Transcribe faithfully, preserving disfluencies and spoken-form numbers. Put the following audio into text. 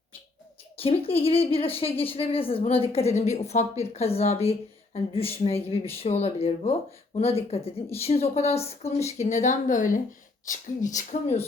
Kemikle ilgili bir şey geçirebilirsiniz. Buna dikkat edin. Bir ufak bir kaza, bir hani düşme gibi bir şey olabilir bu. Buna dikkat edin. İçiniz o kadar sıkılmış ki neden böyle Çık- çıkamıyorsunuz.